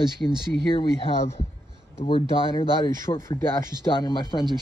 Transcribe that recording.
As you can see here, we have the word diner. That is short for Dash's Diner. My friends are